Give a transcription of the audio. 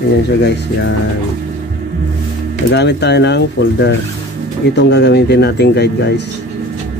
Ayan siya guys, yan. Gagamit tayo ng folder. Itong gagamitin natin guide guys.